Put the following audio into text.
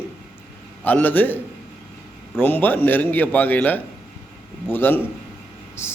அல்லது ரொம்ப நெருங்கிய பாகையில் புதன்.